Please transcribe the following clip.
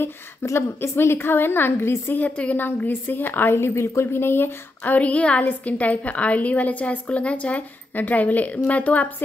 मतलब इसमें लिखा हुआ है नॉन ग्रीसी है, तो ये नॉन ग्रीसी है, ऑयली बिल्कुल भी नहीं है। और ये all skin type है, ऑयली वाले चाहे इसको लगाएं चाहे ड्राई वाले। मैं तो आपसे।